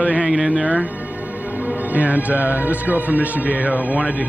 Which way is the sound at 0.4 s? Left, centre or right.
Right.